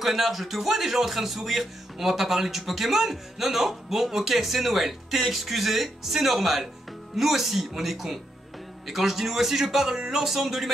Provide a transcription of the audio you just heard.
Connard, je te vois déjà en train de sourire. On va pas parler du Pokémon? Non, non, bon, ok, c'est Noël. T'es excusé, c'est normal. Nous aussi, on est cons. Et quand je dis nous aussi, je parle l'ensemble de l'humanité.